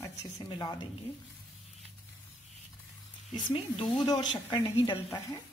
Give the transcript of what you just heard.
अच्छे से मिला देंगे। इसमें दूध और शक्कर नहीं डलता है।